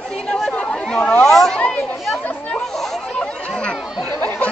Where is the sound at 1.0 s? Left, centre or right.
Left.